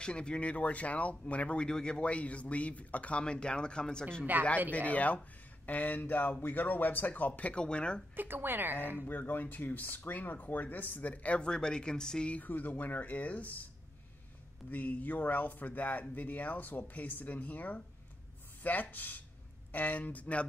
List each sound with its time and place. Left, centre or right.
0.0 s speech: centre
4.3 s speech: right
4.6 s speech: left
7.6 s speech: centre
8.2 s a woman's voice: right
9.1 s speech: left; by 12.3 s centre
12.3 s speech: left
14.7 s speech: left